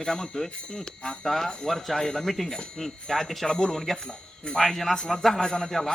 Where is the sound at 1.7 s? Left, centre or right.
Centre.